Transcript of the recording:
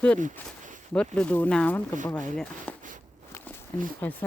ขึ้น เบิดฤดูหนาวมันก็บ่ไหวแล้ว อันนี้ข่อยใส่